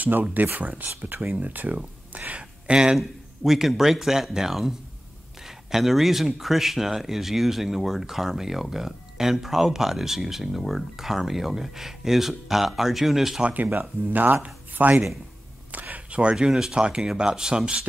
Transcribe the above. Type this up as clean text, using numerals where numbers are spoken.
No difference between the two. And we can break that down. And the reason Krishna is using the word karma yoga and Prabhupada is using the word karma yoga is Arjuna is talking about not fighting. So Arjuna is talking about some